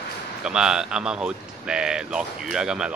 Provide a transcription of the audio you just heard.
咁啊，啱啱好落雨啦，今日。